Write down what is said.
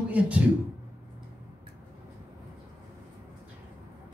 Into.